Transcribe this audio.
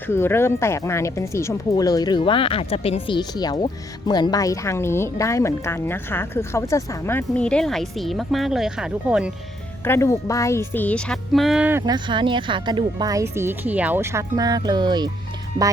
คือเริ่มแตกมาเนี่ยเป็นสีชมพูเลย หรือว่าอาจจะเป็นสีเขียวเหมือนใบทางนี้ได้เหมือนกันนะคะ คือเขาจะสามารถมีได้หลายสีมากๆเลยค่ะทุกคน กระดูกใบสีชัดมากนะคะเนี่ยค่ะ กระดูกใบสีเขียวชัดมากเลย ใบ